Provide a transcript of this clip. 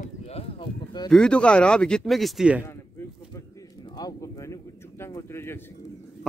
Ya, av köpeği. Büyüdü gayrı abi, gitmek istiyor. Yani büyük köpek değilsin. Av köpeğini küçükten götüreceksin.